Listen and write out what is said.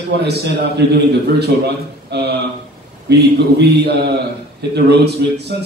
What I said after doing the virtual run, we hit the roads with Sun.